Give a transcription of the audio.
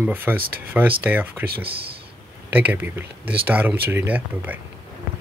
December 1st, first day of Christmas. Take care, people. This is Star Homestead India. Bye bye.